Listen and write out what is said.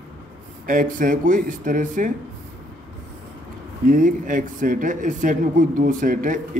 X है कोई इस तरह से, ये एक एक्स सेट है, इस सेट में कोई दो सेट है।